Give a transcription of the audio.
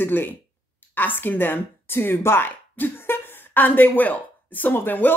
Asking them to buy. And they will. Some of them will.